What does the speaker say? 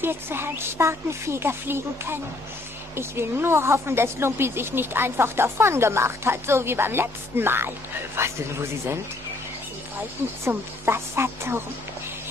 Wir zu Herrn Schwartenfeger fliegen können. Ich will nur hoffen, dass Lumpi sich nicht einfach davon gemacht hat, so wie beim letzten Mal. Weißt du denn, wo sie sind? Sie wollten zum Wasserturm.